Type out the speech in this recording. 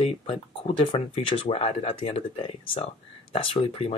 But cool different features were added at the end of the day. So that's really pretty much.